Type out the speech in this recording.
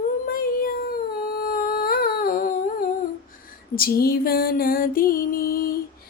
జీవనదిని.